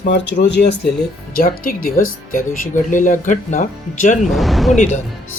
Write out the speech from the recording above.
मार्च रोजी असलेले जागतिक दिवस, त्या दिवशी घडलेल्या घटना, जन्म व निधन.